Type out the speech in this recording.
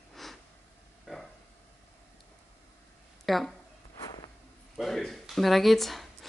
Ja. Ja. Weiter geht's. Weiter geht's.